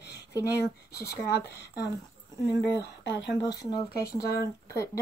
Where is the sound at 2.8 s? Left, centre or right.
Left.